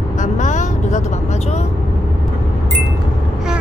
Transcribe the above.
맘마, 루다도 맘마 줘.